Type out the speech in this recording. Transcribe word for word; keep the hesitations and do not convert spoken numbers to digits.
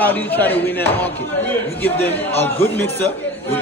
How do you try to win that market? You give them a good mixer with